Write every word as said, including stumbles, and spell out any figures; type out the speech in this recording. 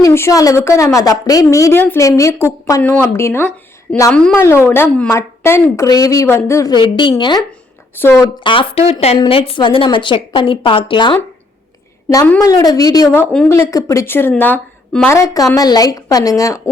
நிமிஷம் அளவுக்கு நம்ம அதை அப்படியே மீடியம் ஃப்ளேம்லேயே குக் பண்ணோம் அப்படின்னா நம்மளோட மட்டன் கிரேவி வந்து ரெடிங்க. So after ten minutes வந்து நம்ம செக் பண்ணி பார்க்கலாம். நம்மளோட வீடியோவை உங்களுக்கு பிடிச்சிருந்தா மறக்காமல் லைக் பண்ணுங்கள்.